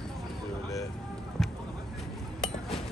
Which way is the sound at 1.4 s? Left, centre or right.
Centre.